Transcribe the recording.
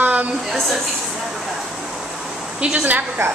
This is peaches and apricot. Peaches and apricot.